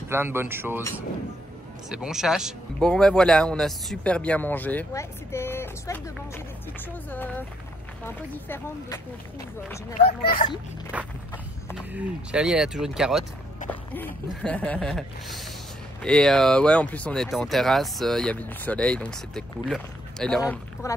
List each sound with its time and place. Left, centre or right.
0.1 s speech: centre
8.5 s speech: centre
10.2 s speech: left
11.7 s speech: centre